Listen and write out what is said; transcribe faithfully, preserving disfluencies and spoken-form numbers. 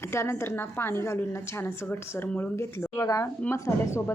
त्यानंतर ना पाणी घालून ना छान असं घटसर मळून घेतलं. बघा, मसाल्यासोबत.